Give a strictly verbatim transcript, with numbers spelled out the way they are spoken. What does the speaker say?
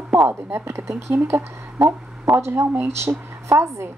Podem, né? Porque tem química, não pode realmente fazer.